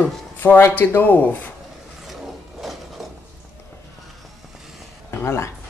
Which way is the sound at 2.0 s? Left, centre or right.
Centre.